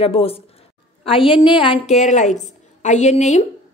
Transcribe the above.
Bose. INA and Keralites. INAയും.